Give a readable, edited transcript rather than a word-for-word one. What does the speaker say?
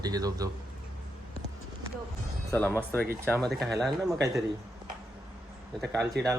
ठीक आहे, झोप झोप. चला, मस्तपैकी चहामध्ये खायला आण ना मग काहीतरी, नाही तर कालची डाळ.